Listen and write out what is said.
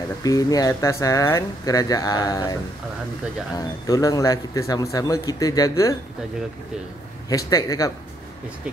Tapi ini atas arahan kerajaan. Atas arahan kerajaan. Tolonglah kita sama-sama kita jaga. Kita jaga kita. Hashtag cakap. Hashtag.